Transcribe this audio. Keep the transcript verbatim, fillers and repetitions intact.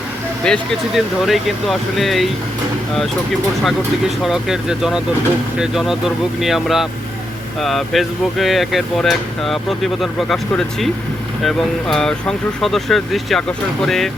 বেশ কিছুদিন ধরেই কিন্তু আসলে এই সখীপুর সাগরদিঘি সড়কের যে জনদুর্ভোগ, সেই জনদুর্ভোগ নিয়ে আমরা ফেসবুকে একের পর এক প্রতিবেদন প্রকাশ করেছি এবং সংসদ সদস্যের দৃষ্টি আকর্ষণ করে।